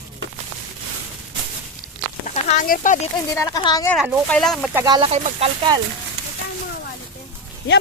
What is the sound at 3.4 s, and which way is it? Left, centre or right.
Speech, centre.